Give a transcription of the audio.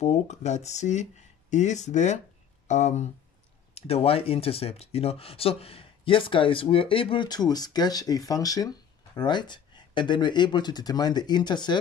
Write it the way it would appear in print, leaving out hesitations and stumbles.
that C is the y-intercept, you know. So yes, guys, we are able to sketch a function, right? And then we're able to determine the intercept.